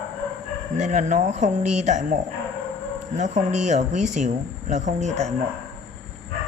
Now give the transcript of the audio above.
Nên là nó không đi tại mộ, nó không đi ở Quý Sửu là không đi tại mộ.